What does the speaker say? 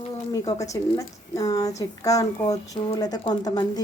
మీకు ఒక చిన్న చిట్కా అనుకోవచ్చు, లేకపోతే కొంతమంది.